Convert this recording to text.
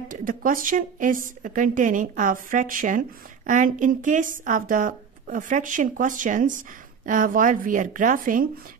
The question is containing a fraction, and in case of the fraction questions, while we are graphing,